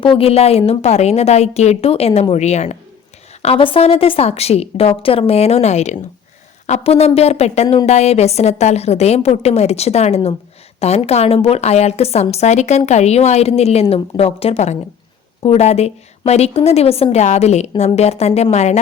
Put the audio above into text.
പോകില്ല എന്നും പറയുന്നതായി കേട്ടു എന്ന മൊഴിയാണ്. അവസാനത്തെ സാക്ഷി ഡോക്ടർ മേനോനായിരുന്നു. അപ്പു നമ്പ്യാർ പെട്ടെന്നുണ്ടായ വ്യസനത്താൽ ഹൃദയം പൊട്ടി മരിച്ചതാണെന്നും താൻ കാണുമ്പോൾ അയാൾക്ക് സംസാരിക്കാൻ കഴിയുമായിരുന്നില്ലെന്നും ഡോക്ടർ പറഞ്ഞു. കൂടാതെ മരിക്കുന്ന ദിവസം രാവിലെ നമ്പ്യാർ തന്റെ മരണ